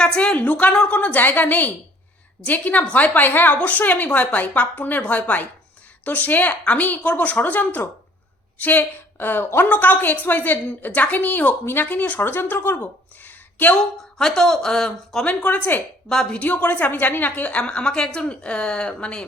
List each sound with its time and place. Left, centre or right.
0.0 s a woman's voice: centre; by 8.8 s left
8.8 s speech: left
9.6 s a woman's voice: left
11.6 s speech: left
11.9 s a woman's voice: left
12.2 s speech: left
13.2 s a sound: left
13.7 s speech: centre
15.3 s a woman's voice: left
16.0 s speech: centre
16.3 s a woman's voice: left